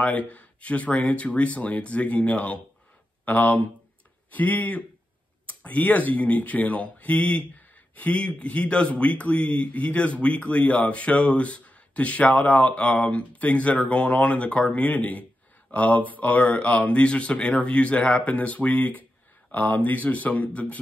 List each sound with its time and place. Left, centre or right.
0.0 s speech: left